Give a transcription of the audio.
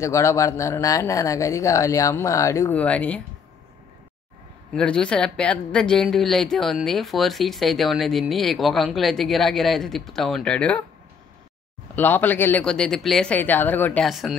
గొడవ పడుతున్నారు, నాన్న నాకు అది కావాలి, అమ్మ అడుగు అని. ఇక్కడ చూసారా పెద్ద జెయింట్ వీల్ అయితే ఉంది. 4 సీట్స్ అయితే ఉన్నాయి దీన్ని. ఒక అంకుల్ అయితే గిరా గిరా అయితే తిప్పుతూ ఉంటాడు. లోపలికి వెళ్ళే కొద్ది అయితే ప్లేస్ అయితే అదరగొట్టేస్తుంది.